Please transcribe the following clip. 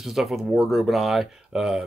Some stuff with Wardrobe and I.